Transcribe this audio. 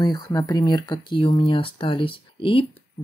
Например, какие у меня остались. И